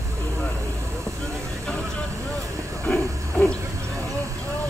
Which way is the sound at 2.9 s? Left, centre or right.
Right.